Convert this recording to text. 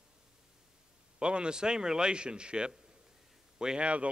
Well, in the same relationship, we have the